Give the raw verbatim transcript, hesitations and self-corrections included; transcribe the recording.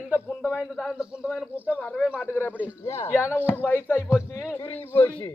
இந்த புண்டவாய் இந்த இந்த புண்டவாயின்னு கூப்பிட்டா வரவே மாட்டேங்கிற அப்படி. ஏன்னா உனக்கு வயசாகி போச்சு, சுருங்கி போச்சு.